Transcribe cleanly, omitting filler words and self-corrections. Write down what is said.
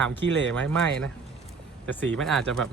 ามขี้เหร่ไหมไม่นะ แต่สีมันอาจจะแบบ